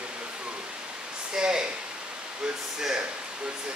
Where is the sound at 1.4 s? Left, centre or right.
Centre.